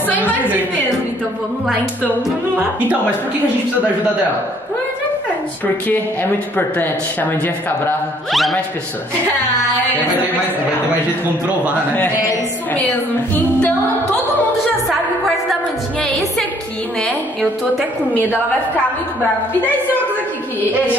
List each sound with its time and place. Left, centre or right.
0.1 s a woman's voice: right
6.5 s speech: left
8.3 s a woman's voice: centre
13.3 s music: left
16.0 s a woman's voice: centre